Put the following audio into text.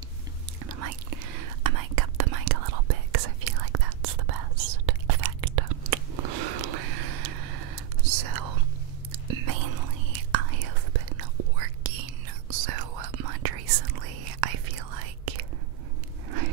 And I might cup the mic a little bit because I feel like that's the best effect. So, mainly, I have been working so much recently. I feel like.